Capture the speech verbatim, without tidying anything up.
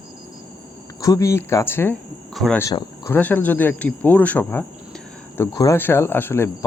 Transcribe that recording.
খুবই কাছে ঘোড়াশাল। ঘোড়াশাল যদি একটি পৌরসভা, তো ঘোড়াশাল আসলে।